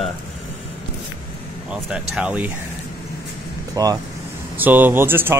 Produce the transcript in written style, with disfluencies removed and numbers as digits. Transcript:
Off that tally cloth. So we'll just talk.